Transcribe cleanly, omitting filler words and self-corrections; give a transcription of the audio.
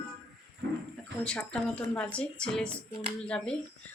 এখন 7টা মতন বাজে, ছেলে স্কুল যাবে।